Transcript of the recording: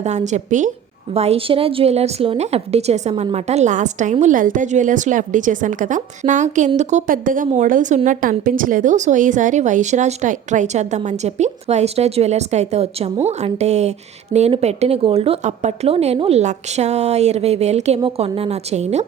అని చెప్పి వైశ్యరాజ్ జ్యువెలర్స్లోనే ఎఫ్డి చేసామన్నమాట. లాస్ట్ టైం లలిత జ్యువెలర్స్లో ఎఫ్డి చేశాను కదా, నాకెందుకో పెద్దగా మోడల్స్ ఉన్నట్టు అనిపించలేదు. సో ఈసారి వైశ్యరాజ్ ట్రై చేద్దామని చెప్పి వైశ్యరాజ్ జ్యువెలర్స్కి అయితే వచ్చాము. అంటే నేను పెట్టిన గోల్డ్ అప్పట్లో నేను 1,20,000కి ఏమో కొన్నాను ఆ చైన్.